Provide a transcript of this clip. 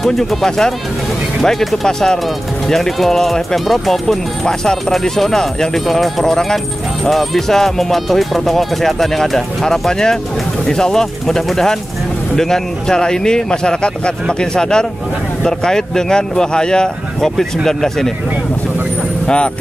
Kunjung ke pasar, baik itu pasar yang dikelola oleh Pemprov maupun pasar tradisional yang dikelola oleh perorangan, bisa mematuhi protokol kesehatan yang ada. Harapannya, insya Allah mudah-mudahan dengan cara ini masyarakat akan semakin sadar terkait dengan bahaya COVID-19 ini. Nah,